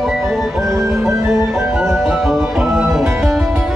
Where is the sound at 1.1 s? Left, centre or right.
Right.